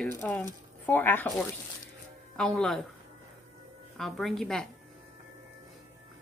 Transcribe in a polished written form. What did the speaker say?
4 hours on low. I'll bring you back.